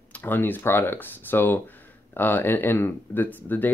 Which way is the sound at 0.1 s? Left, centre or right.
Left.